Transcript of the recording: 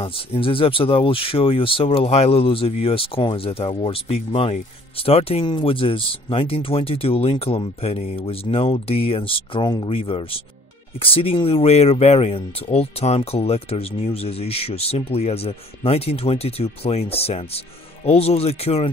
In this episode I will show you several highly elusive US coins that are worth big money. Starting with this 1922 Lincoln penny with no D and strong reverse. Exceedingly rare variant, old-time collectors knew this issue simply as a 1922 plain cents. Although the current